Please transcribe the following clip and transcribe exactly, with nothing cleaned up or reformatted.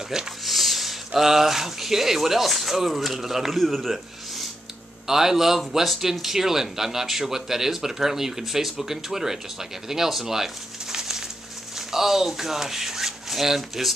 Okay. Uh, okay, what else? Oh, I love Weston Kierland. I'm not sure what that is, but apparently you can Facebook and Twitter it, just like everything else in life. Oh, gosh. And business.